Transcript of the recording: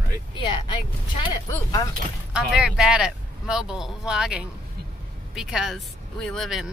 Right? Yeah, I try to. Ooh, I'm very bad at mobile vlogging because we live in